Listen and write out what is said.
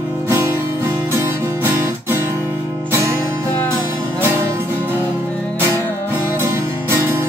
Dreams I have nothing at all.